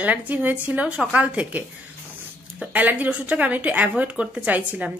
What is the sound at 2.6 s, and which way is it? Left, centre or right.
A woman's voice, right.